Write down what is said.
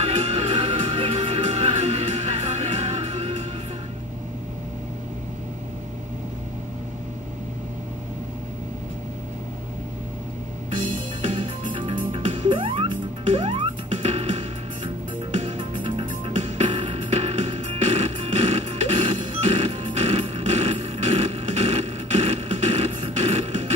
(no speech)